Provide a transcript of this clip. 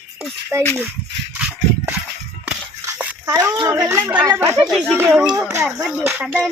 પૂછતા. હારું, ગલ્લે બલ્લે બધું દેખાતા.